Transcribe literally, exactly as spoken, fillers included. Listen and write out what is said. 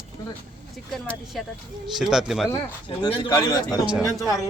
Chicken माती शेतात. शेतातली माती. काळी माती. अच्छा.